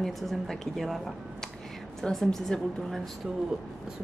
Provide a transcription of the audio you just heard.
Něco jsem taky dělala. Vzala jsem si sebou tuhle tu.